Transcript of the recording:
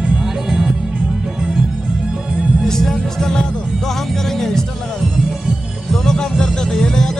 Stand लगा दो, तो हम करेंगे, स्टैंड लगा दो। दोनों काम करते थे, ये ले जाते।